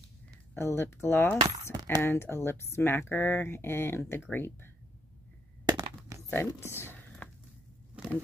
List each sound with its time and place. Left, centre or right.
0.6 s speech: left
1.4 s speech: right
2.0 s speech: left
5.7 s a sound: right
6.3 s speech: left
8.0 s vehicle: centre